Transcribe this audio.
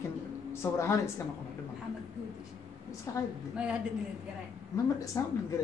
Sawir ahaan iska noqon dhib. Maxaa marka ka wadashay? Iska caadi. Maya, hadda delete garay. Ma saan.